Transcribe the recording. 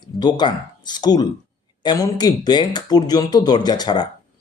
দোকান, স্কুল, এমনকি ব্যাংক পর্যন্ত দরজা ছাড়া।